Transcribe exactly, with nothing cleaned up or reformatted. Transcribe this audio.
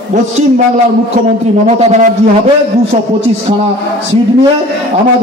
পশ্চিম বাংলার মুখ্যমন্ত্রী মমতা ব্যানার্জি হবে দুশো পঁচিশ খানা সিট নিয়ে। আমাদের।